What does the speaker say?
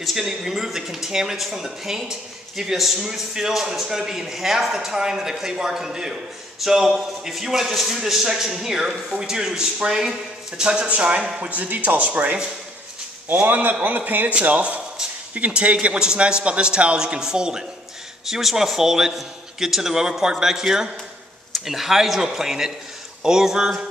It's going to remove the contaminants from the paint, give you a smooth feel, and it's going to be in half the time that a clay bar can do. So if you want to just do this section here, what we do is we spray the TouchUp Shine, which is a detail spray, on the paint itself. You can take it, which is nice about this towel is you can fold it. So you just want to fold it, get to the rubber part back here, and hydroplane it over.